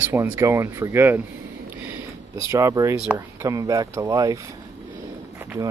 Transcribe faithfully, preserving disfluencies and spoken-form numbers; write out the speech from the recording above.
This one's going for good. The strawberries are coming back to life. Doing